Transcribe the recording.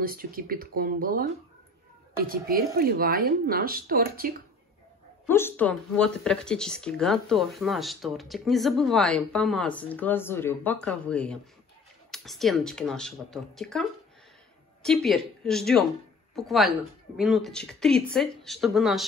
Полностью кипятком была. И теперь поливаем наш тортик. Ну что, вот и практически готов наш тортик. Не забываем помазать глазурью боковые стеночки нашего тортика. Теперь ждем буквально минуточек 30, чтобы наш